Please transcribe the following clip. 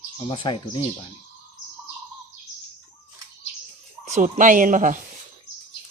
เอามาใส่ตัวนี้บาดนี้ สูตรใหม่เห็นบ่ค่ะ